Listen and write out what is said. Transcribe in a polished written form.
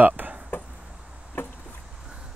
Up.